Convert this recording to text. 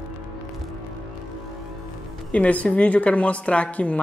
E nesse vídeo eu quero mostrar aqui